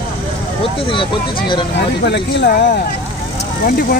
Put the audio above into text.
கொத்துதுங்க, கொத்திச்சுங்க ரெண்டு மூணு. கீழே வண்டி.